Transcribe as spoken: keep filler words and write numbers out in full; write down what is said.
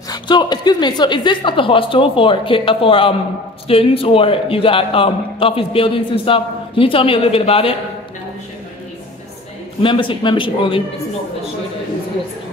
So, excuse me, so is this like a hostel for ki- uh, for um students, or you got um office buildings and stuff? Can you tell me a little bit about it? Membership only office space. Membership, membership only. It's not for students. It's